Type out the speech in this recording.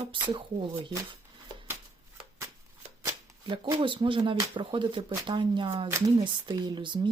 Психологів. Для когось може навіть проходити питання зміни стилю, зміни.